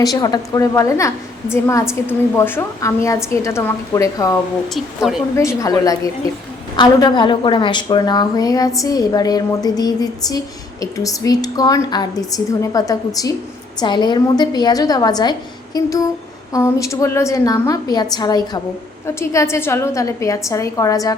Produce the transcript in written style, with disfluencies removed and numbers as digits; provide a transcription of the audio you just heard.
এসে হঠাৎ করে বলে না যে মা আজকে তুমি বসো, আমি আজকে এটা তোমাকে করে খাওয়াবো, তখন বেশ ভালো লাগে। আলুটা ভালো করে ম্যাশ করে নেওয়া হয়ে গেছে। এবারে এর মধ্যে দিয়ে দিচ্ছি একটু সুইট কর্ন আর দিচ্ছি ধনে পাতা কুচি। চাইলে এর মধ্যে পেঁয়াজও দেওয়া যায়, কিন্তু মিষ্টু বললো যে না মা, পেঁয়াজ ছাড়াই খাবো। তো ঠিক আছে, চলো তাহলে পেঁয়াজ ছাড়াই করা যাক।